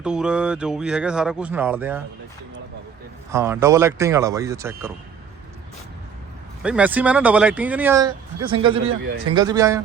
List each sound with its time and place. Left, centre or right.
0.0 s speech: centre
3.3 s speech: centre
6.6 s speech: centre
8.8 s speech: right
9.3 s speech: centre